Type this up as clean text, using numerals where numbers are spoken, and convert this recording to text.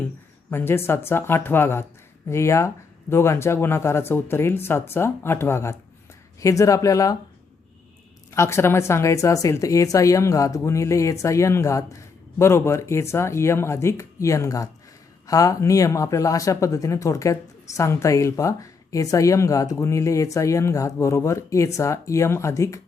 म्हणजे 7चा आठवा घात. म्हणजे या दोघांच्या गुणाकाराचं उत्तर येईल 7चा आठवा घात. हे जर आपल्याला अक्षरामध्ये सांगायचं असेल तर एचा यम घात गुणिले एचा यन घात बरोबर एचा यम अधिक यन घात. हा नियम आपल्याला अशा पद्धतीने थोडक्यात सांगता येईल. पहा, एचा यम घात गुणिले एचा यन घात बरोबर एचा यम अधिक.